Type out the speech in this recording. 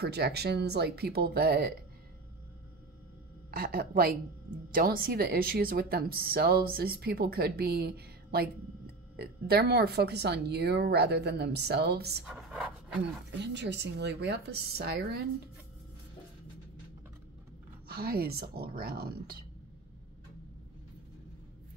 Projections, like people that like don't see the issues with themselves. These people could be like, they're more focused on you rather than themselves. And interestingly, we have the siren eyes all around.